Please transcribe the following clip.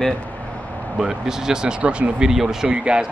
But this is just an instructional video to show you guys.